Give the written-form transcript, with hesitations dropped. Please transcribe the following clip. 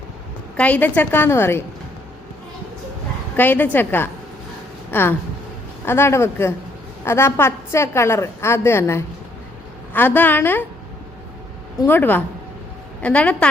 കൈതച്ചക്ക എന്ന് പറയും. കൈതച്ചക്ക. ആ, അതവിടെ വെക്ക്. അതാ പച്ച കളർ, അത് തന്നെ. അതാണ്. ഇങ്ങോട്ട് വാ. എന്താണ്?